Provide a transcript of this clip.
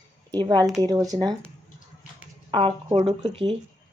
ఇవాల్టి రోజున ఆ కొడుకుకి.